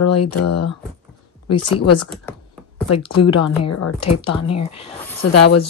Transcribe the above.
Literally the receipt was like glued on here or taped on here. So that was